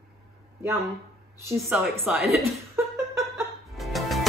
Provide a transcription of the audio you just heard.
Yum. She's so excited.